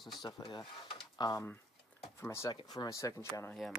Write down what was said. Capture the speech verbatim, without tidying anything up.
And stuff like that. Um, for my second, for my second channel, yeah.